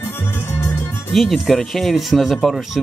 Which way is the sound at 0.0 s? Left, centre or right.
Left.